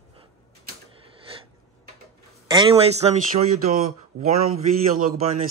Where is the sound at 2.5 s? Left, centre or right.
Centre.